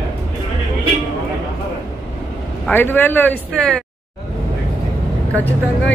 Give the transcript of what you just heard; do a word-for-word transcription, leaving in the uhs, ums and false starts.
ఐదు వేలు ఇస్తే ఖచ్చితంగా.